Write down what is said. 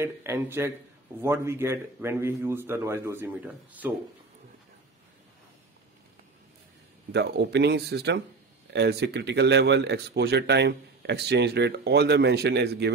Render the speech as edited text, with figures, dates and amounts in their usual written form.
And check what we get when we use the noise dosimeter. So the opening system, LC critical level, exposure time, exchange rate, all the mention is given.